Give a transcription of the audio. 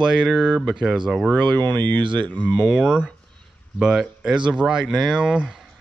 Later because I really want to use it more, but as of right now,